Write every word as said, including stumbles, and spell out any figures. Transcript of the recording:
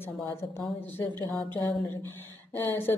संभाल सकता हूँ। सिर्फ रिहाब जो है।